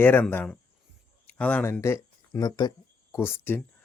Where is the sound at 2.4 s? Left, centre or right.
Left.